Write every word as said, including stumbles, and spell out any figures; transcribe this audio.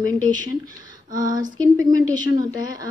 Pigmentation, skin pigmentation होता है।